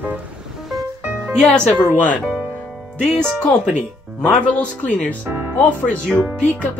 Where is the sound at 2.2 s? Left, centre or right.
Centre.